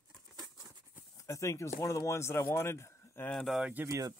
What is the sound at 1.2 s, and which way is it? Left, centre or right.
A man's voice, left.